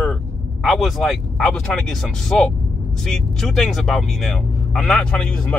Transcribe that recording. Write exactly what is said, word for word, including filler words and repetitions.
I was like, I was trying to get some salt. See, two things about me now. I'm not trying to use as much.